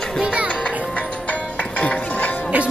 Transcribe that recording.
Mira. Es.